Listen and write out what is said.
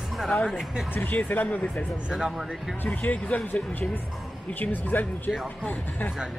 Aynen. Türkiye'ye selam yolla istersen. Selamünaleyküm. Türkiye güzel bir ülkemiz. Ülkemiz güzel bir ülke. Ya, güzel.